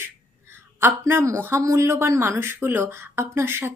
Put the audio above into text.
আপনার মহামূল্যবান মানুষগুলো আপনার সাথে।